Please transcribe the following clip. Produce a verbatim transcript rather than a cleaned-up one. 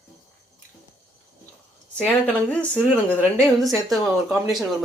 சேனக்கிழங்கு சிறுகிழங்கு இது ரெண்டையும் வந்து சேர்த்து ஒரு காம்பினேஷன் வரும்.